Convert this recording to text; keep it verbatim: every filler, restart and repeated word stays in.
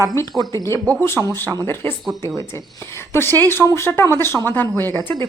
Submit করতে গিয়ে বহু সমস্যা আমাদের ফেস করতে হয়েছে। তো সেই সমস্যাটা আমাদের সমাধান হয়ে গেছে।